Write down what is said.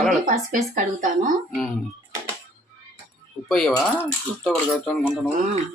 పసుపు వేసి కడుగుతాను. ఉప్పు అయ్యవా? ఉప్పుతో కూడా కడుగుతాను అనుకుంటున్నావు.